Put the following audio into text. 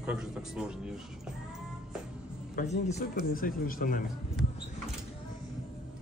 Как же так сложно, я же. Ботинки супер, не с этими штанами.